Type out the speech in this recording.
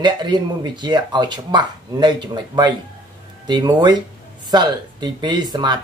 អ្នករៀនមន្តវិជ្ជាឲ្យច្បាស់នៅចំណុច3 ទី1 សិល ទី2 សមា។